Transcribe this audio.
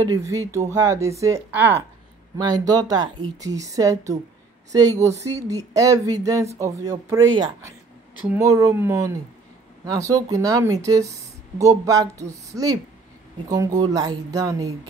Reveal to her, dey say, "Ah, my daughter, it is settled." Say you go see the evidence of your prayer tomorrow morning. Na so Queen Naomi take go back to sleep. E come go lie down again.